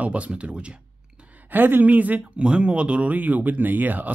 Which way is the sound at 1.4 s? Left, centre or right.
Right.